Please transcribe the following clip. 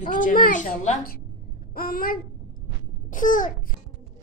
Dökeceğim inşallah. Ama tut.